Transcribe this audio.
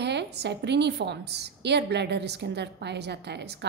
है साइप्रिनीफॉर्म्स, air bladder इसके अंदर पाया जाता है। इसका।